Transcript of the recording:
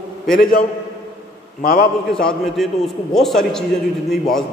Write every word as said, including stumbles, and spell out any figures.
पहले जब माँ बाप उसके साथ में थे तो उसको बहुत सारी चीज़ें जो जितनी।